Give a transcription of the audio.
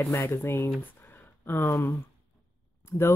Magazines. Those